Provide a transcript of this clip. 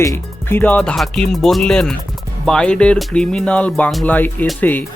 ফিরহাদ হাকিম বললেন, বাইরের ক্রিমিনাল বাংলায় এসে